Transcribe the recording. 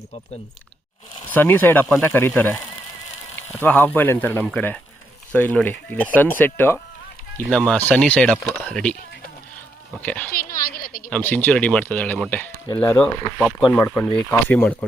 Popcorn ಸನ್ನಿ side up ಅಂತ ಕರೀತಾರೆ ಅಥವಾ ಹಾಫ್ ಬಾಯ್ಲ್ ಅಂತಾರೆ ನಮ್ಮ ಕಡೆ. ಸೊ ಇಲ್ಲಿ ನೋಡಿ, ಇಲ್ಲಿ ಸನ್ ಸೆಟ್ಟು, ಇಲ್ಲಿ ನಮ್ಮ sunny side up ready. Okay, ನಮ್ಮ ಸಿಂಚು ರೆಡಿ ಮಾಡ್ತಿದ್ದಾಳೆ ಮೊಟ್ಟೆ. ಎಲ್ಲರೂ ಪಾಪ್ಕಾರ್ನ್ ಮಾಡ್ಕೊಂಡ್ವಿ, ಕಾಫಿ ಮಾಡ್ಕೊಂಡ್ವಿ.